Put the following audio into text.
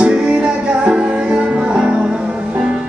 지나가야만.